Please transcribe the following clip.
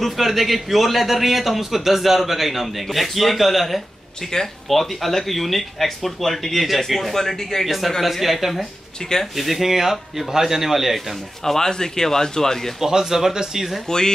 Proof कर दे कि pure leather नहीं है तो हम उसको 10,000 रुपए का इनाम देंगे। एक ये कलर है, ठीक है, बहुत ही अलग unique export quality की जैकेट है, क्वालिटी की ये सरप्लस की आइटम है, ठीक है। ये देखेंगे आप, ये बाहर जाने वाले आइटम है। आवाज देखिए, आवाज जो आ रही है बहुत जबरदस्त चीज है। कोई।